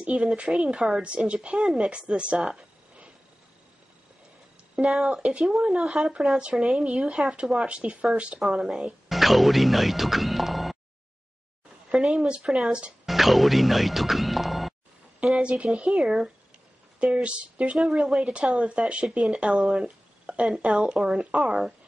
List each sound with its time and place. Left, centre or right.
0.0 s speech: centre
1.6 s speech: centre
4.7 s speech: centre
5.9 s speech: centre
9.1 s music: centre
11.9 s speech: centre
13.0 s speech: centre
15.3 s speech: centre